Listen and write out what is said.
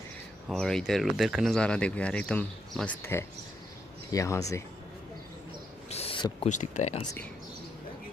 और इधर उधर का नज़ारा देखो यार, एकदम मस्त है। यहाँ से सब कुछ दिखता है यहाँ से।